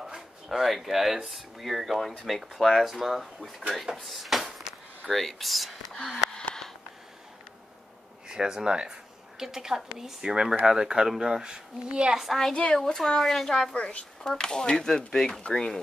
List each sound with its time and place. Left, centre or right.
0.5 s speech: centre
3.8 s drawer open or close: centre
5.1 s speech: centre
8.3 s a woman's voice: centre
12.2 s speech: centre
13.7 s speech: left
14.2 s speech: centre